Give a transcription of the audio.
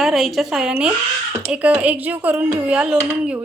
रईच्या साहाय्याने एकजीव करून घेऊया, लोणून घेऊया.